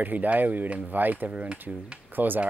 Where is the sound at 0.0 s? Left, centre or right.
Right.